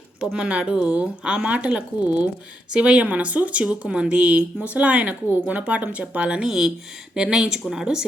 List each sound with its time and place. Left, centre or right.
0.2 s a woman's voice: centre
6.4 s a woman's voice: centre